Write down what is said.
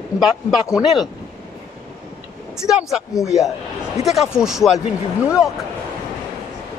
M pa konnen l. Ti dam sa k mouri a, li te ka fè yon chwa l vin viv New York.